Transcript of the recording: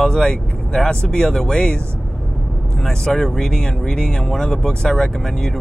I was like, there has to be other ways. And I started reading and reading. And one of the books I recommend you to